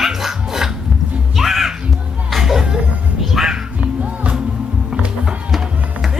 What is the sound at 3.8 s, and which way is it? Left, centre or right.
Music, right.